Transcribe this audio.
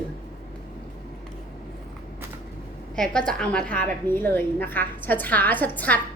แพรก็จะเอามาทาแบบนี้เลยนะคะ ช้าๆชัดๆ